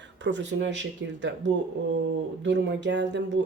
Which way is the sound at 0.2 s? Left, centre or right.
Right.